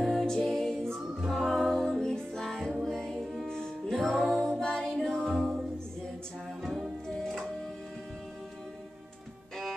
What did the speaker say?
Jays will call, we fly away. Nobody knows their time of day.